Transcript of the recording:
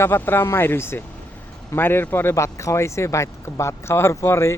পাত্রা মাইর হইছে, মায়ের পরে ভাত খাওয়াইছে, ভাত খাওয়ার পরে।